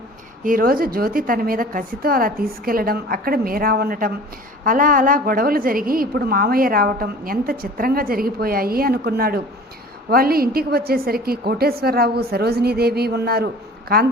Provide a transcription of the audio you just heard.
ఈరోజు జ్యోతి తన మీద కసితో అలా తీసుకెళ్లడం, అక్కడ మీరా ఉండటం, అలా అలా గొడవలు జరిగి ఇప్పుడు మామయ్య రావటం ఎంత చిత్రంగా జరిగిపోయాయి అనుకున్నాడు. వాళ్ళు ఇంటికి వచ్చేసరికి కోటేశ్వరరావు, సరోజినీదేవి ఉన్నారు.